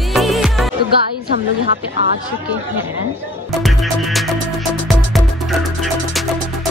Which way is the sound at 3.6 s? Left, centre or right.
Centre.